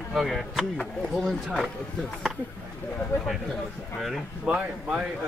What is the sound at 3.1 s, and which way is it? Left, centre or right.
Speech, left.